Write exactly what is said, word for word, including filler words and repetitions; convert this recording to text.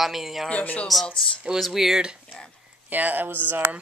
Got me in the arm. And it Yo, show the welts. was, it was weird. The arm. Yeah, that was his arm.